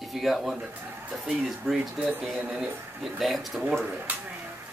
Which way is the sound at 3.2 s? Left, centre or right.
Centre.